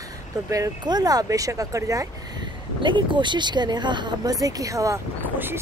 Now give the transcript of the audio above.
तो बिल्कुल आप बेशक अकड़ जाएं, लेकिन कोशिश करें। हाँ हाँ, मज़े की हवा, कोशिश।